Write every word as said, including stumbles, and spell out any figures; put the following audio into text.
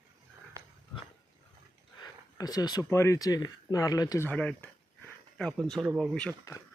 असं सुपारीचे, नारळाचे झाडं आहेत, हे आपण सर्व बघू शकता.